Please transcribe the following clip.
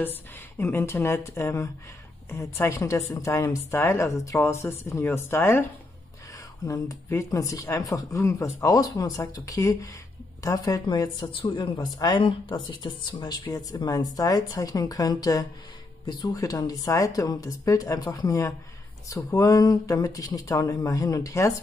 Im Internet, zeichne das in deinem Style, also draw this in your style. Und dann wählt man sich einfach irgendwas aus, wo man sagt, okay, da fällt mir jetzt dazu irgendwas ein, dass ich das zum Beispiel jetzt in meinen Style zeichnen könnte. Besuche dann die Seite, um das Bild einfach mir zu holen, damit ich nicht dauernd immer hin und her.